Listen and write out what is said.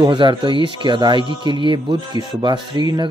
2023 की अदायगी के लिए बुध की सुबह श्रीनगर।